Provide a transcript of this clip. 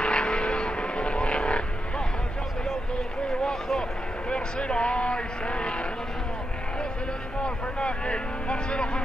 Va fallando el auto del Fede Basso. Tercero, ay, sí, no se le animó al frenaje. Marcelo.